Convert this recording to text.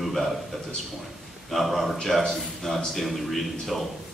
About it at this point. Not Robert Jackson, not Stanley Reed, until